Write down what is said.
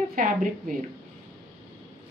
Fabric వేరు.